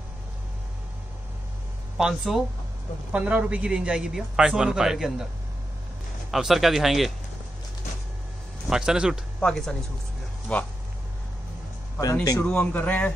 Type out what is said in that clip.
515 रुपए की रेंज आएगी भैया, सोलो कलर के अंदर। अब सर क्या दिखाएंगे? पाकिस्तानी सूट? पाकिस्तानी सूट भैया। वाह। पता नहीं शुरू हम कर रहे हैं।